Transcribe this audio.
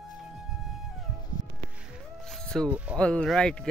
So all right.